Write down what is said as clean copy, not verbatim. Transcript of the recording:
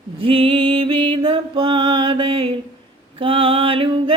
ജീവിത പാതയിൽ കാലുകൾ.